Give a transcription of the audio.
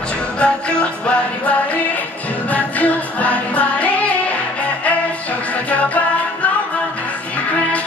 투바투 와리와리 투바투 와리와리 속삭여봐 너만의 secret.